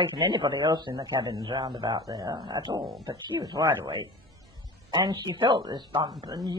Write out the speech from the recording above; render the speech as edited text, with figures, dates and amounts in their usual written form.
Waken anybody else in the cabins round about there at all, but she was wide awake. And she felt this bump, and